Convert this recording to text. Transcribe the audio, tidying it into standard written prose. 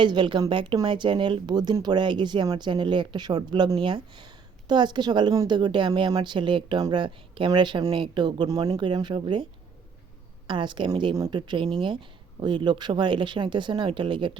Welcome back to my channel. বহুত দিন পরে আই গেছি আমার চ্যানেলে একটা শর্ট ব্লগ নিয়ে। তো আজকে সকালে ঘুম থেকে উঠে আমি আমার ছেলে একটু আমরা ক্যামেরার সামনে একটু গুড মর্নিং কইরাম সবরে। আর আজকে আমি যাইমু একটু ট্রেনিংয়ে, ওই লোকসভার ইলেকশন হইতেছে না, ওইটার লেগে একটা।